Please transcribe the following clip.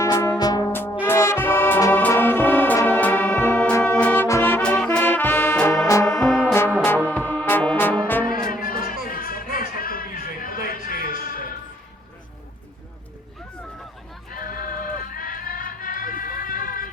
Zapraszam tu bliżej, podejdźcie jeszcze.